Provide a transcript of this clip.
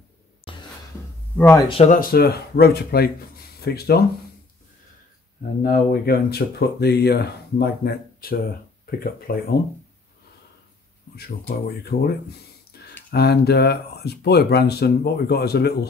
Right, so that's the rotor plate fixed on, and now we're going to put the magnet pickup plate on. Not sure quite what you call it. And as Boyer Bransden, what we've got is a little